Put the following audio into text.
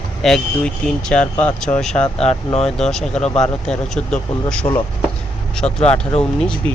1 2 3 4 5 6 7 8 9 10 11 12 13 14 15 16 17 18 19 20।